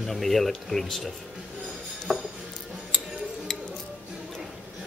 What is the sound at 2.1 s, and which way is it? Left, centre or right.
Music, centre.